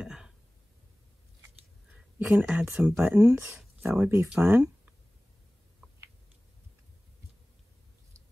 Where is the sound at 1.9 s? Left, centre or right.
Centre.